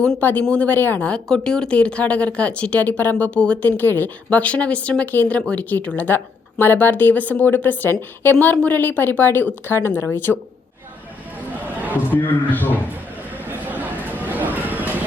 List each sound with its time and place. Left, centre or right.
0.2 s speech: left
12.1 s speech: left
13.3 s chatter: right
14.3 s a sound: right